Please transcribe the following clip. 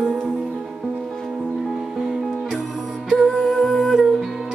(no speech)